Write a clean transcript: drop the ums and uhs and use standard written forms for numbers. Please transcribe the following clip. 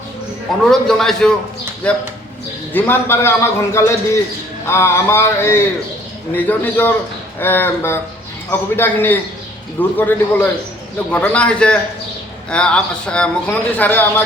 অনুৰোধ জনাইছোঁ যে যিমান পাৰে আমাক সোনকালে দি আমাৰ এই নিজৰ নিজৰ অসুবিধাখিনি দূৰ কৰি দিবলৈ। কিন্তু ঘটনা হৈছে, মুখ্যমন্ত্ৰী ছাৰে আমাক।